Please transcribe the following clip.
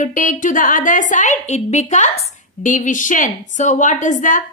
You take to the other side, it becomes division. So what is the